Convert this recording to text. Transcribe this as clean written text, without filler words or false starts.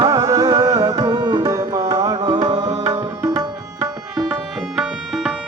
ಪೂಜೆ ಮಾಡೋ.